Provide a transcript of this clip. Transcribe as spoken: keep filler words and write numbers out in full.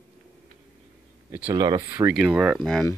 It's a lot of friggin' work, man.